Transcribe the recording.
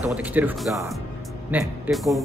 と思って着てる服がね、でこう。